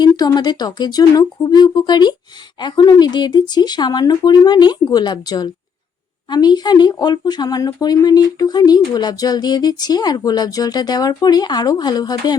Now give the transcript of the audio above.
কিন্তু আমাদের ত্বকের জন্য খুবই উপকারী। এখন আমি দিয়ে দিচ্ছি সামান্য পরিমাণে গোলাপ জল। আমি এখানে অল্প সামান্য পরিমাণে একটুখানি গোলাপ জল দিয়ে দিচ্ছি। আর গোলাপ জলটা দেওয়ার পরে আরও ভালোভাবে।